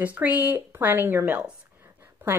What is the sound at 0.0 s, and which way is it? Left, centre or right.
A woman's voice, right.